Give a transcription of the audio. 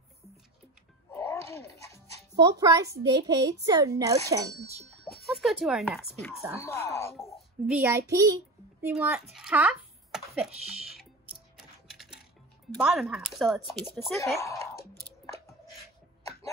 Full price they paid, so no change. Let's go to our next pizza. VIP, they want half fish. Bottom half, so let's be specific.